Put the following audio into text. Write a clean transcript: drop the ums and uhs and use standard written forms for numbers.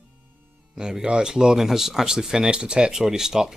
There we go, its loading has actually finished, the tape's already stopped.